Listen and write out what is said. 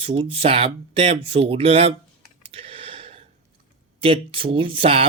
03 แต้ม0นะครับ 703